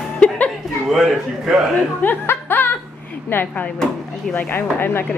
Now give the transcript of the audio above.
I think you would if you could. No, I probably wouldn't. I'd be like, I'm not going to.